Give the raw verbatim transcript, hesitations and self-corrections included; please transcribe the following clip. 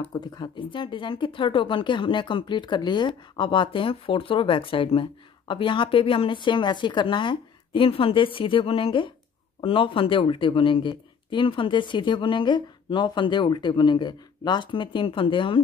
आपको दिखाती हूँ। इस तरह डिज़ाइन की थर्ड रो बन के हमने कंप्लीट कर ली है। अब आते हैं fourth row back side में। अब यहाँ पे भी हमने सेम ऐसे ही करना है। तीन फंदे सीधे बुनेंगे और नौ फंदे उल्टे बुनेंगे, तीन फंदे सीधे बुनेंगे, नौ फंदे उल्टे बुनेंगे, लास्ट में तीन फंदे हम।